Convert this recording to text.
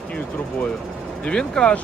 Трубою. І він каже.